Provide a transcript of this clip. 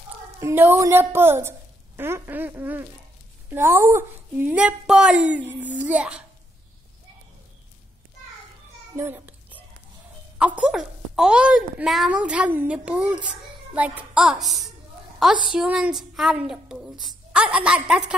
No nipples. No nipples. No nipples. Of course, all mammals have nipples like us. Us humans have nipples. That's kind